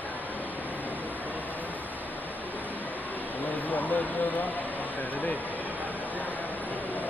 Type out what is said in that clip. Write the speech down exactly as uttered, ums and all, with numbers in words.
ಅಲ್ಲೇ ಇರ್ಲಿ, ಅಲ್ಲೇ ಇರ್ಲಿ ಅವರು. ರೆಡಿ.